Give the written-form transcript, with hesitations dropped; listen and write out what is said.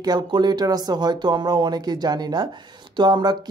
Calculator আছে, হয়তো আমরা অনেকেই জানি না। তো আমরা